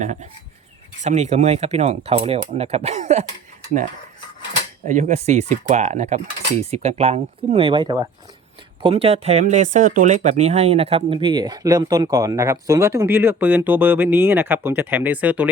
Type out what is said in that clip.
นะฮะ สำนีก็เมื่อยครับพี่น้องเท่าแล้วนะครับ นะ อายุก็40กว่านะครับ40กลางๆคือเมื่อยไว้แต่ว่า ผมจะแถมเลเซอร์ตัวเล็กแบบนี้ให้นะครับคุณพี่เริ่มต้นก่อนนะครับส่วนว่าถ้าคุณพี่เลือกปืนตัวเบอร์นี้นะครับผมจะแถมเลเซอร์ตัวเล็ก